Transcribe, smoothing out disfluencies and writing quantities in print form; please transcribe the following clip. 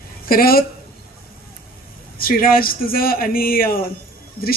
खरं श्रीराज, तुझं आणि.